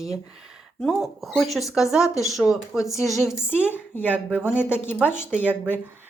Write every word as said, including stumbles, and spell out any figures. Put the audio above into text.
Ну, хочу сказати, що оці живці, якби, вони такі, бачите, якби.